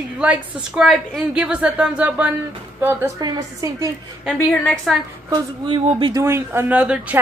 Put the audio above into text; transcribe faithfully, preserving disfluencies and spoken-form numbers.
Like, subscribe, and give us a thumbs up button. Well, that's pretty much the same thing. And be here next time because we will be doing another challenge.